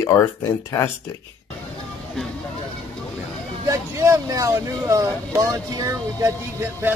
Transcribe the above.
Are fantastic. We've got Jim now, a new volunteer. We've got Dee.